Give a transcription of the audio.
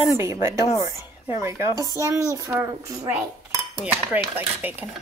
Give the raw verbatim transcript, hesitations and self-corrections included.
Can be, but don't worry. There we go. It's yummy for Drake. Yeah, Drake likes bacon.